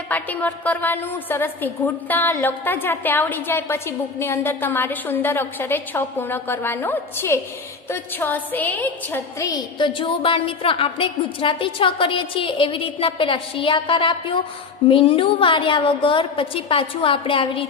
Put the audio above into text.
પાટી વર્ક કરવાનું, સરસથી ઘૂંટતા લખતા જાતે આવડી જાય પછી બુકની અંદર તમારે સુંદર અક્ષરે છ પૂર્ણ કરવાનો છે. તો છ સે છત્રી. તો જો બાળ મિત્રો, આપણે ગુજરાતી છ કરીએ છીએ એવી રીતના પેલા શી આકાર આપ્યો, મીંડું વાર્યા વગર, પછી પાછું આપણે આવી રીતે.